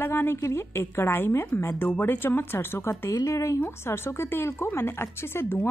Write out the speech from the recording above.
लगाने के लिए एक कढ़ाई में मैं 2 बड़े चम्मच सरसों का तेल ले रही हूँ। सरसों के तेल को मैंने अच्छे से धुआं